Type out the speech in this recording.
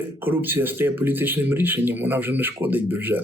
Корупція стає політичним рішенням, вона вже не шкодить бюджету.